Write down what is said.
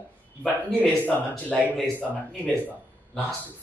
ఇవన్నీ వేస్తాం, మంచి లైవ్లో వేస్తాం, అన్నీ వేస్తాం. లాస్ట్.